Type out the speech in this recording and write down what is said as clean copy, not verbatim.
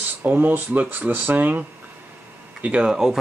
Almost looks the same. You gotta open.